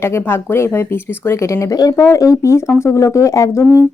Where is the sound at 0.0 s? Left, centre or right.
Left.